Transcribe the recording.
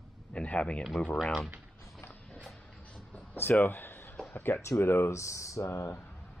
and having it move around. So I've got two of those.